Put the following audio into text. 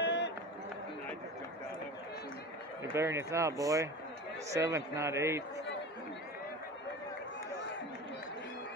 You're better than you thought, boy. Seventh, not eighth.